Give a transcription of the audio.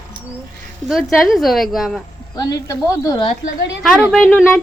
દૂધ જાજુ જોવે ગયું આમાં. પનીર તો બહુ ધોરો હાથ લગાડીએ. સારું બન્યું ના.